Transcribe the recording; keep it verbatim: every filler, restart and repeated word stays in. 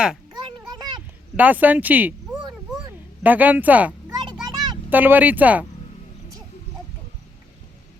गणगणाट. डासांची. बुन बुन. ढगांचा. गडगडाट. तलवारीचा.